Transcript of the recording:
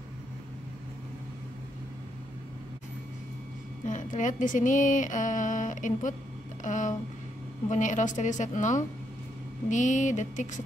Nah, terlihat di sini input mempunyai error steady state 0 di detik.